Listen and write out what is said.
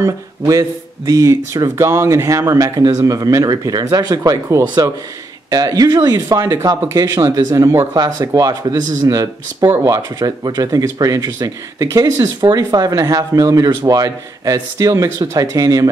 With the sort of gong and hammer mechanism of a minute repeater. It's actually quite cool. So usually you'd find a complication like this in a more classic watch, but this isn't a sport watch, which I think is pretty interesting. The case is 45.5 millimeters wide. It's steel mixed with titanium.